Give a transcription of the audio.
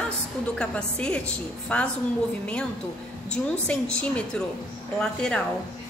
Casco do capacete faz um movimento de 1 centímetro lateral.